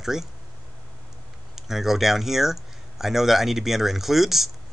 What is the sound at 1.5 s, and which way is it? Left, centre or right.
Speech, centre.